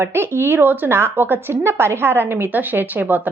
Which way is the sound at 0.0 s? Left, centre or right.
Right.